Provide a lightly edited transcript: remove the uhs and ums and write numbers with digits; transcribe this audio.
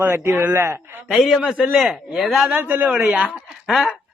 கட்டிடல, தைரியமா சொல்லு, எதா இருந்தாலும் சொல்லு உடையா.